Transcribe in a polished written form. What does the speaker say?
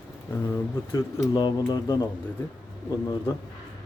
Bu tür lavalardan al dedi. Onlar da.